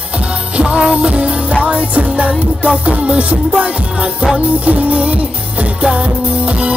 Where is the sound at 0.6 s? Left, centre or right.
Right.